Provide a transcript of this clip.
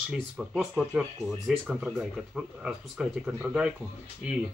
Шлиц под плоскую отвертку, вот здесь контргайка. Отпускайте контргайку и